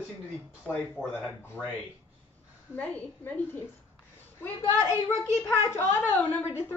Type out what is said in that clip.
Team did he play for that had gray? Many, many teams. We've got a rookie patch auto, number to